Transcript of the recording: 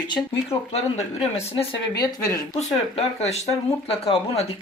için mikropların da üremesine sebebiyet verir. Bu sebeple arkadaşlar mutlaka buna dikkat